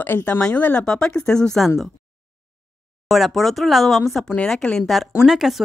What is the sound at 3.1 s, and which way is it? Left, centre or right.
A woman's voice, centre.